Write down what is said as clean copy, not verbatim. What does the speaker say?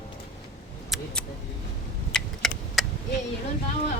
ಏ ಹೇಳೋನ್ ಬಾವ.